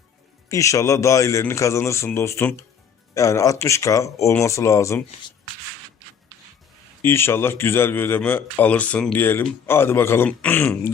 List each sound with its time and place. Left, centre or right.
0.4 s speech: centre
7.0 s speech: centre